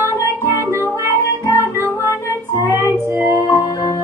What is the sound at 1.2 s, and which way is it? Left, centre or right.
Music, left.